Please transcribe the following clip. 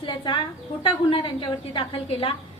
असल्याचा खोटा गुन्हा त्यांच्यावरती दाखल केला.